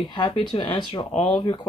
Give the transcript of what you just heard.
Be happy to answer all of your questions.